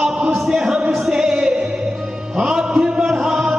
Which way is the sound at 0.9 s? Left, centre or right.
Centre.